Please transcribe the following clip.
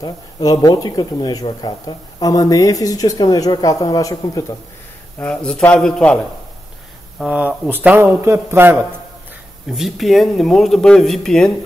Работи като мрежова карта, ама не е физическа мрежова карта на вашия компютър. Затова е виртуален. Останалото е private. VPN не може да бъде VPN.